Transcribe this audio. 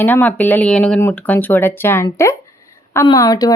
అయినా మా పిల్లలు ఏనుగుని ముట్టుకొని చూడొచ్చా అంటే అమ్మ.